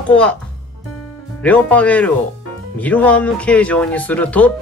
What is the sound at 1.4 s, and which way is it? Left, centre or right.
Speech, centre.